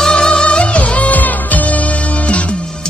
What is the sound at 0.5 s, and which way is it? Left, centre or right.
Music, left.